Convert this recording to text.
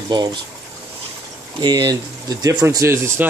Bulbs. And the difference is it's not